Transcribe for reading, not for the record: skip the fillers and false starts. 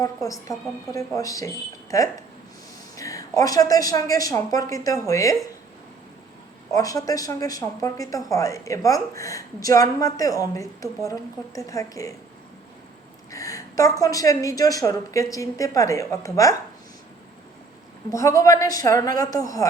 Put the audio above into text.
স্থাপন করে বসে, অর্থাৎ অসতের সঙ্গে সম্পর্কিত হয়ে অসতের সঙ্গে সম্পর্কিত হয় এবং জন্মাতে ও মৃত্যুবরণ করতে থাকে, তখন সে নিজ স্বরূপকে চিনতে পারে অথবা ভগবানের শরণাগত হয়।